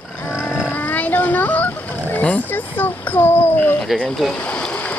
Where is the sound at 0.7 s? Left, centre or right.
Left.